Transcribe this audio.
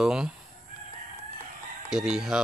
Irihaw.